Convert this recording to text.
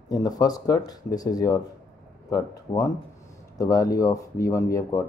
In the first cut, this is your cut 1. The value of V1 we have got.